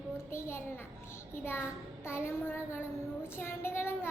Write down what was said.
പൂർത്തീകരണം. ഇതാ തലമുറകളും നൂറ്റാണ്ടുകളും.